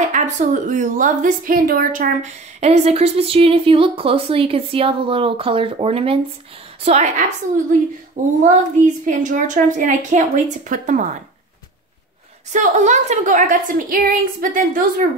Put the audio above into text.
I absolutely love this Pandora charm. It is a Christmas tree, and if you look closely, you can see all the little colored ornaments. So I absolutely love these Pandora charms, and I can't wait to put them on. So a long time ago, I got some earrings, but then those were